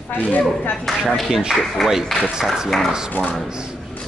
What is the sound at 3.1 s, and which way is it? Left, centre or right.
Speech, left.